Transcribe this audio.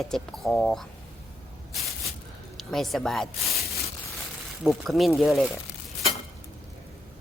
เจ็บคอ ไม่สบาย บุบขมิ้นเยอะเลยเนี่ย